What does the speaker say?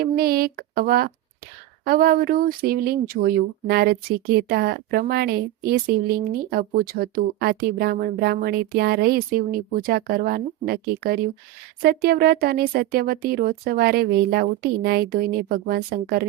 એમને એક અવાવરું શિવલિંગ જોયું. નારદજી કહેતા પ્રમાણે એ શિવલિંગની અપૂજ હતું. આથી બ્રાહ્મણે ત્યાં રહી શિવની પૂજા કરવાનું નક્કી કર્યું. સત્યવ્રત અને સત્યવતી રોજ સવારે વહેલા ઉઠી નાહી ધોઈને ભગવાન શંકરની